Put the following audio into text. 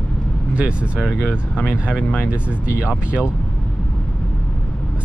This is very good. I mean, have in mind this is the uphill.